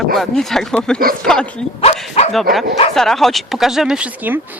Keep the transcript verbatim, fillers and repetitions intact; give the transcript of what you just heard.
Dokładnie tak, bo by nie spadli. Dobra, Sara, chodź, pokażemy wszystkim.